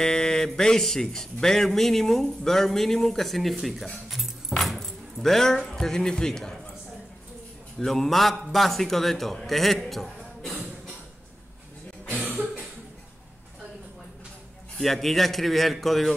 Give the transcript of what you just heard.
Basics, bare minimum, ¿qué significa? Bare, ¿qué significa? Lo más básico de todo, ¿qué es esto? Y aquí ya escribís el código.